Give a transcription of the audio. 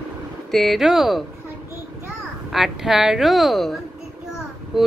13, 18।